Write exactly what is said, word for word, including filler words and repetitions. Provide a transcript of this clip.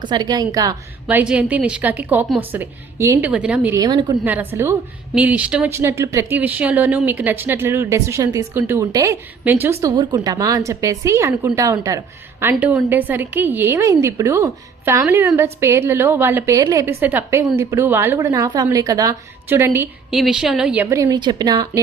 ఒక్కసారిగా ఇంకా వైజయంతి నిష్కాకి కోపం వస్తుంది. ఏంటి వదిన, మీరు ఏమనుకుంటున్నారు అసలు? మీరు ఇష్టం వచ్చినట్లు ప్రతి విషయంలోనూ మీకు నచ్చినట్లు డెసిషన్ తీసుకుంటూ ఉంటే మేము చూస్తూ ఊరుకుంటామా అని చెప్పేసి అనుకుంటా ఉంటారు. అంటూ ఉండేసరికి ఏమైంది ఇప్పుడు? ఫ్యామిలీ మెంబర్స్ పేర్లలో వాళ్ళ పేర్లు వేపిస్తే తప్పే ఉంది ఇప్పుడు, వాళ్ళు కూడా నా ఫ్యామిలీ కదా. చూడండి, ఈ విషయంలో ఎవరేమి చెప్పినా.